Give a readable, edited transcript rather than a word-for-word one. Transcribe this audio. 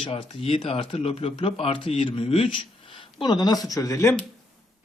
Artı 7 artı lop lop lop artı 23. Bunu da nasıl çözelim?